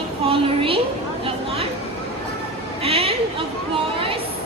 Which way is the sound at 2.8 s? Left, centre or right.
Centre.